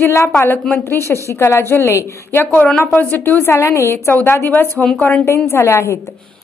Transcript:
जिल्हा पालकमंत्री शशिकला जोल्ले या कोरोना पॉझिटिव्ह झाल्याने 14 दिवस होम क्वारंटाईन झाले आहेत.